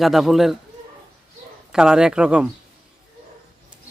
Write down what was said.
গাঁদা ফুলের কালার একরকম।